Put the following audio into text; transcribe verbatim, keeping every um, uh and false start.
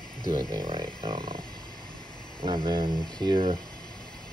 do anything right. I don't know. And then here.